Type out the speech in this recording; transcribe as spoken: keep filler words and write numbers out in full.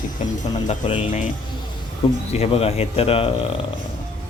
Chicken पण दाखवलेलं नाही खूप. हे बघा, हे तर.